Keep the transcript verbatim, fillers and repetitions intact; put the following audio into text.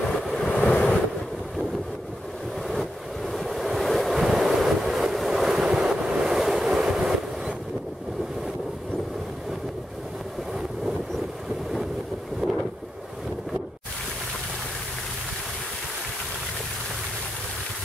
(no speech)